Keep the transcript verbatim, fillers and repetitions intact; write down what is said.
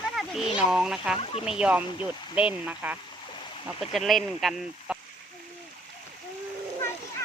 พี่น้องนะคะ ที่ไม่ยอมหยุดเล่นนะคะ เราก็จะเล่นกันต่อ